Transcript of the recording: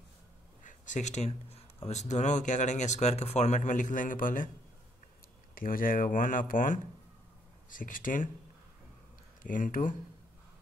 16। अब इस दोनों को क्या करेंगे, स्क्वायर के फॉर्मेट में लिख लेंगे पहले, तो ये हो जाएगा 1 अपॉन 16 इंटू।